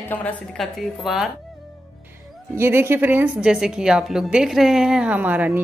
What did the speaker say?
Camera से दिखाती हूँ एक बार। ये देखिए फ्रेंड्स, जैसे कि आप लोग देख रहे हैं हमारा।